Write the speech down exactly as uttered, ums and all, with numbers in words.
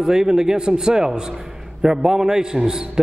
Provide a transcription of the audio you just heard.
Even against themselves, their abominations.